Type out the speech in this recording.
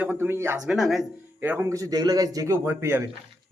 যখন তুমি আসবে না গাইজ, এরকম কিছু দেখলে গাইজ যে কেউ ভয় পেয়ে যাবে।